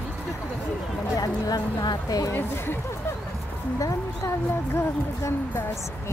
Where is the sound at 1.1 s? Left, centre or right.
Left.